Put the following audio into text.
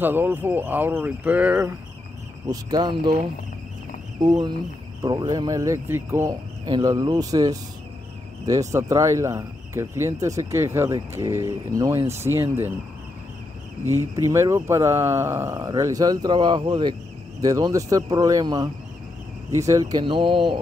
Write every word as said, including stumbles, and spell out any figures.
Adolfo Auto Repair, buscando un problema eléctrico en las luces de esta traila, que el cliente se queja de que no encienden. Y primero, para realizar el trabajo de, de dónde está el problema, dice él que no.